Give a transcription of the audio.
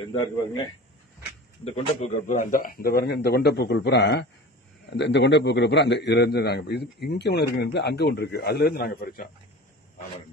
இந்த இருக்கு பாருங்க, இந்த கொண்டைப்பூக்கள் பூரா இந்த பாருங்க, இந்த கொண்டைப்பூக்கள் பூரா இந்த கொண்டைப்பூக்கள் பூரா அந்த இதுல இருந்து நாங்கள் இது இங்கே ஒன்று இருக்கு, அங்கே ஒன்று இருக்கு, அதுல இருந்து நாங்கள் பறிச்சோம். ஆமாம்.